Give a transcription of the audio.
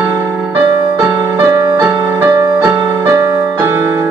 (no speech)